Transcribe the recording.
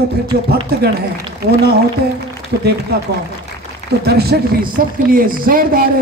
फिर जो भक्तगण हैं वो ना होते तो देखता कौन। तो दर्शक भी सबके लिए जोरदार।